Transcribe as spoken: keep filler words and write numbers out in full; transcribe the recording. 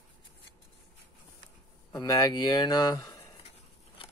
A Magearna.